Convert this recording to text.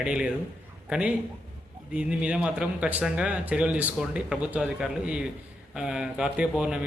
Idea లేదు. కానీ దీని మీద మాత్రం ఖచ్చితంగా చర్యలు తీసుకోండి ప్రభుత్వ అధికారులు. ఈ కార్తీక పౌర్ణమి.